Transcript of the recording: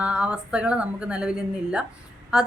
അവസ്ഥകൾ നമുക്ക് നിലവിലിന്നില്ല.